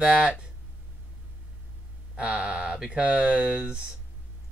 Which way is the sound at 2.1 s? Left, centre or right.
Right.